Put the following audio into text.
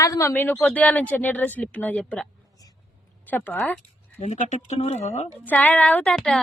కాదు మమ్మీ, నువ్వు పొద్దుగాల నుంచి ఎన్ని డ్రెస్సులు ఇప్పినావు చెప్పురా, చెప్పవా? ఎందుకు చెప్తున్నారు? చాయ్ తాగుతాట.